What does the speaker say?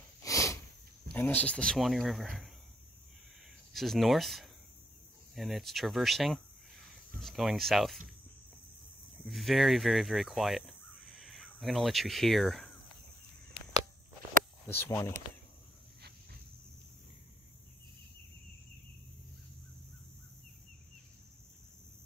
And this is the Suwannee River. This is north, and it's traversing. It's going south. Very, very, very quiet. I'm going to let you hear the Suwannee.